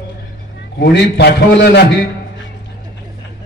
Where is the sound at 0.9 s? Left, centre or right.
Left.